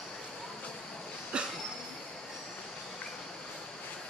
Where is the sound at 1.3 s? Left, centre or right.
Right.